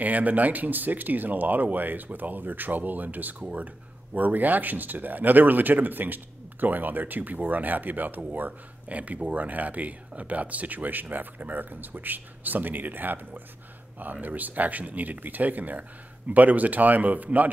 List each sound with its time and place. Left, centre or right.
0.0 s speech: right